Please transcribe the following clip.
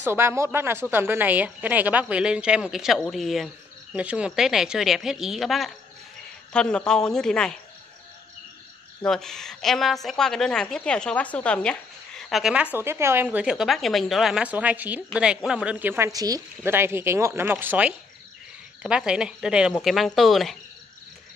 Số 31 bác nào sưu tầm đơn này, cái này các bác về lên cho em một cái chậu thì nói chung là Tết này chơi đẹp hết ý các bác ạ. Thân nó to như thế này. Rồi, em sẽ qua cái đơn hàng tiếp theo cho các bác sưu tầm nhé. Cái mã số tiếp theo em giới thiệu các bác nhà mình đó là mã số 29. Đơn này cũng là một đơn kiếm Phan Chí. Đơn này thì cái ngọn nó mọc sói. Các bác thấy này, đơn này là một cái măng tơ này.